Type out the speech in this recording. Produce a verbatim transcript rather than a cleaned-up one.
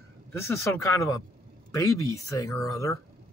This is some kind of a baby thing or other.